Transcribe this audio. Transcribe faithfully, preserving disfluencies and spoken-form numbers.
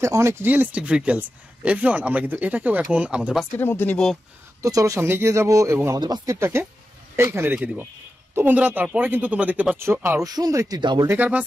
অনেক realistic vehicles. Everyone, আমরা কিন্তু এটাকেও এখন আমাদের বাস্কেটের মধ্যে নিব। তো চলো সামনে এগিয়ে যাব এবং আমাদের বাস্কেটটাকে এইখানে রেখে দিব। তো বন্ধুরা, তারপরে কিন্তু তোমরা দেখতে পাচ্ছ আরো সুন্দর একটি ডাবল ডেকার বাস।